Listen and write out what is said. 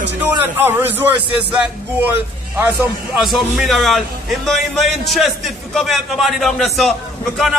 Do not have resources like gold or some mineral. Him not interested to come help nobody down there, so because.